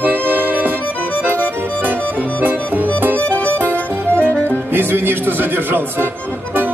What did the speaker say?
Извини, что задержался.